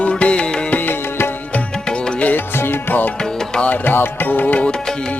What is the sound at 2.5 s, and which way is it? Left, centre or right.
Music, left.